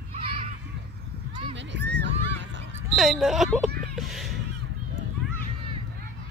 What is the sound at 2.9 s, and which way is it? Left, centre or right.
Speech, centre.